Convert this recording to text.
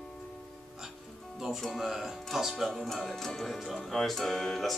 De från Tassbäll, de här, vad heter han? Ja, just det. Lasse.